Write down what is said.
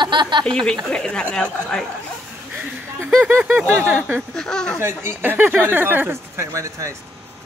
Are you regretting that now, Craig? So you have to try this afterwards to take away the taste.